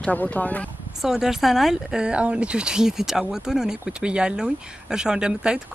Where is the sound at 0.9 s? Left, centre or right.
Centre.